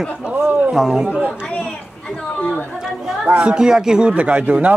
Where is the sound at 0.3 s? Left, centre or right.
Right.